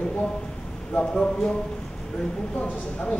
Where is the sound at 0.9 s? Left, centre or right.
Left.